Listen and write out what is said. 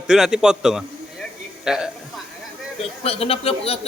Tu nanti potong. Kena.